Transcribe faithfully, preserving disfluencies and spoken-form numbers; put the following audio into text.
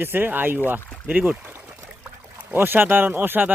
আইওয়া, very good, অসাধারণ, অসাধারণ।